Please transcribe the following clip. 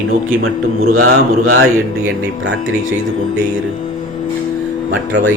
நோக்கி மட்டும் முருகா முருகா என்று என்னை பிரார்த்தனை செய்து கொண்டே இரு. மற்றவை.